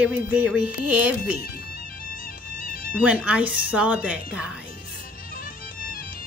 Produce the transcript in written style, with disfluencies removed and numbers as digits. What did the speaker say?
Very, very heavy when I saw that, guys.